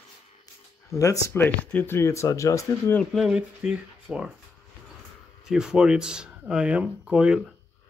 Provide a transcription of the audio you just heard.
Let's play. T3 it's adjusted. We'll play with T4. T4 it's IM coil.